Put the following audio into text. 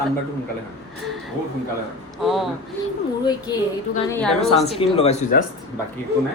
চানবাৰ্ণটো সোনকালে হয়, বহুত সোনকালে হয়। অঁ, মোৰো একেই, সেইটো কাৰণে ইয়াৰো ছানস্ক্ৰীম লগাইছোঁ জাষ্ট, বাকী একো নাই।